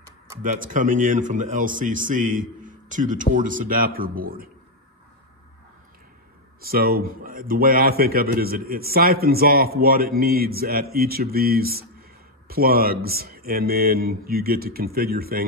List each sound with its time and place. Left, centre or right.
0.4 s a man's voice: right
6.6 s a man's voice: right